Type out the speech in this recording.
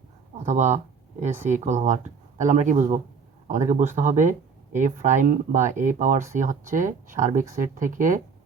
অথবা AC equal what? তাহলে আমরা কি বুঝবো? আমাদেরকে বুঝতে হবে এ প্রাইম বা এ পাওয়ার সি হচ্ছে সার্বিক সেট থেকে।